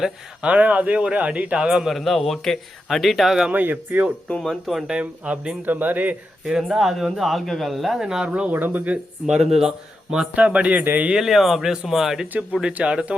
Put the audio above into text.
ஆனால் அதே ஒரு அடிக்ட் ஆகாமல் இருந்தால் ஓகே. அடிக்ட் ஆகாமல் எப்பயோ 2 month one time அப்படின்ற மாதிரி இருந்தால் அது வந்து ஆல்கஹாலில் அது நார்மலாக உடம்புக்கு மருந்து தான். மற்றபடி டெய்லியும் அப்படியே சும்மா அடித்து பிடிச்சி அடுத்த.